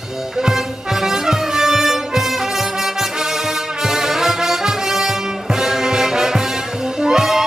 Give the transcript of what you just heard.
(no speech)